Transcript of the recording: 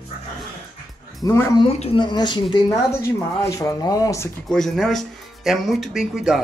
Não é muito, não, assim, não tem nada demais. Falar, nossa, que coisa, né? Mas é muito bem cuidado.